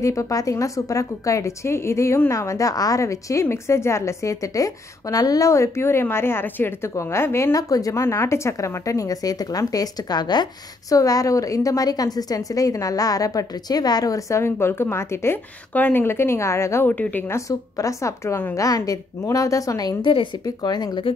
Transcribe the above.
இது இப்போ பார்த்தீங்கன்னா சூப்பராக குக் ஆகிடுச்சு. இதையும் நான் வந்து ஆற வச்சு மிக்சர் ஜாரில் சேர்த்துட்டு நல்ல ஒரு பியூரே மாதிரி அரைச்சி எடுத்துக்கோங்க. வேணால் கொஞ்சமாக நாட்டு சக்கரை மட்டும் நீங்கள் சேர்த்துக்கலாம் டேஸ்ட்டுக்காக. ஸோ வேறு ஒரு இந்த மாதிரி கன்சிஸ்டன்சியில் இது நல்லா அரைப்பட்டுருச்சு. வேறு ஒரு சர்விங் பவுலுக்கு மாற்றிட்டு குழந்தைங்களுக்கு நீங்கள் அழகாக ஊட்டி விட்டிங்கன்னா சூப்பராக சாப்பிட்ருவாங்கங்க. அண்ட் மூணாவதாக சொன்ன இந்த ரெசிபி குழந்தைங்களுக்கு.